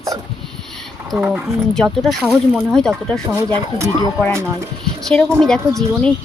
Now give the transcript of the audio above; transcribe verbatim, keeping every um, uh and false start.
তো যতটা সহজ মনে হয় ততটা সহজ আর কি ভিডিও করা নয়। সেরকমই দেখো জীবনে।